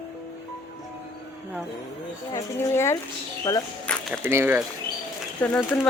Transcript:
Happy new year বলো। Happy new year. তো নতুন।